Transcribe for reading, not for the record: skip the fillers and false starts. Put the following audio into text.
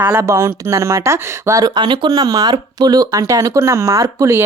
చాలా బాగుంటుందన్నమాట. వారు అనుకున్న మార్పులు అంటే అనుకున్న మార్కులు.